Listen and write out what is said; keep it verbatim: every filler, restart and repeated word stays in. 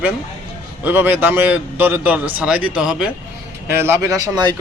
ওইভাবে দামে দরে দর ছাড়াই দিতে হবে। লাভের আশা নাই।